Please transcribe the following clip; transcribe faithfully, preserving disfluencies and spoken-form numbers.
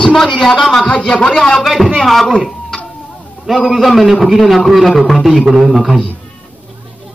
Shimoni lyaga makaji yako hayo gaitine hagohe. Nakubiza mene kugire na kwira kwande igolo makaji.